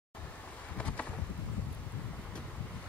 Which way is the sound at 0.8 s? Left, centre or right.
Centre.